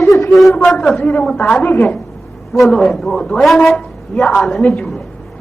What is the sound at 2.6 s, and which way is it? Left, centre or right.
A man's voice, centre.